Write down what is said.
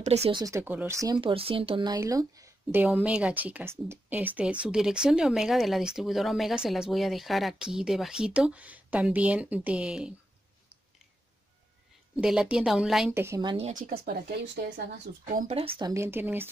Precioso este color, 100% nylon de Omega, chicas. Su dirección de Omega, de la distribuidora Omega, se las voy a dejar aquí debajito. También de la tienda online Tejemanía, chicas, para que ahí ustedes hagan sus compras. También tienen